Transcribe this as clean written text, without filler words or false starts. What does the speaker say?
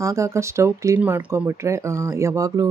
ಆಗಾಗ stove clean ಮಾಡ್ಕೊಂಬಿಟ್ರೆ ಯಾವಾಗಲೂ.